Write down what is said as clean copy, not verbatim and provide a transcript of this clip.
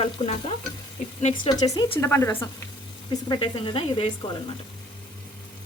కలుపుకున్నాక నెక్స్ట్ వచ్చేసి చింతపండు రసం పిసుకు పెట్టేసాం కదా, ఇది వేసుకోవాలన్నమాట.